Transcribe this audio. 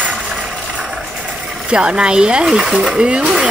Chợ này á, thì chủ yếu.